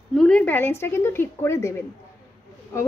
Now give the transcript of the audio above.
নুনের ব্যালেন্সটা কিন্তু ঠিক করে দেবেন।